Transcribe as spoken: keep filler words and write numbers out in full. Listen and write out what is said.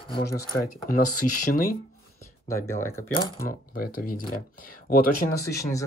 можно сказать, насыщенный. Да, белое копье, ну, вы это видели. Вот, очень насыщенный.